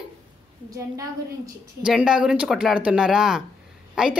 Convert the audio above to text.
జెండా గురించి. జెండా గురించి కొట్లాడుతున్నారా? అయితే.